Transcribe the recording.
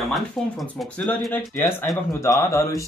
Diamantfoam von Smokezilla direkt. Der ist einfach nur da, dadurch,